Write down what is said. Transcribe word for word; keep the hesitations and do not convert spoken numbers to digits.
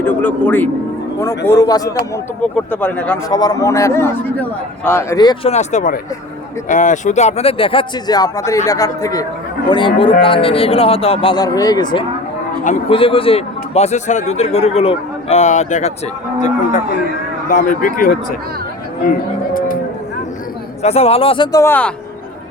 ভিডিওগুলো করি, কোনো গরু বাছুরটা মন্তব্য করতে পারি না, কারণ সবার মন এক না, রিয়াকশন আসতে পারে। আহ, শুধু আপনাদের দেখাচ্ছি যে আপনাদের এলাকার থেকে উনি গরু টান দিয়ে নিয়ে গেলে হয়তো বাজার হয়ে গেছে। আমি খুঁজে খুঁজে বাছুর ছাড়া দুধের গরুগুলো আহ, দেখাচ্ছে যে কোনটা কোন দামে বিক্রি হচ্ছে। হুম। চাচা ভালো আছেন তো বা?